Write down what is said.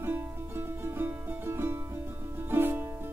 (no speech)